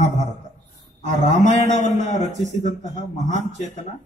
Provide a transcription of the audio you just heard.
ಮಹಾಭಾರತ. ಆ ರಾಮಾಯಣವನ್ನ ರಚಿಸಿದಂತಹ ಮಹಾನ್ ಚೇತನ.